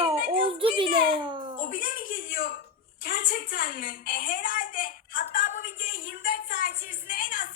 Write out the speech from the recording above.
Oldu bile ya. O bile mi geliyor? Gerçekten mi? E herhalde. Hatta bu videoya 24 saat içerisinde en az